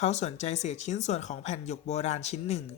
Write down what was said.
เขาสนใจเศษชิ้นส่วนของแผ่นหยกโบราณชิ้นหนึ่ง